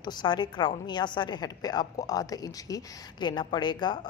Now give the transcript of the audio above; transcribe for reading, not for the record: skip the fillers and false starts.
तो सारे क्राउन में या सारे हेड पे आपको आधा इंच ही लेना पड़ेगा।